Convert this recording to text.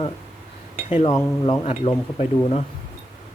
ให้ลองอัดลมเข้าไปดูเนาะ